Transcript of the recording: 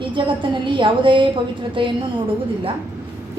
ಈ ಜಗತ್ತಿನಲ್ಲಿ ಯಾವುದೇ ಪವಿತ್ರತೆಯನ್ನು ನೋಡುವುದಿಲ್ಲ.